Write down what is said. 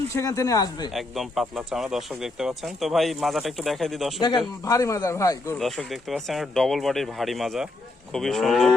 সেখান থেকে আসবে। একদম পাতলা চামড়া দর্শক দেখতে পাচ্ছেন। তো ভাই মাজাটা একটু দেখাই দিই দর্শক। দেখেন ভারী মাজার ভাই গরু। দর্শক দেখতে পাচ্ছেন ডবল বডির ভারী মাজা, খুবই সুন্দর।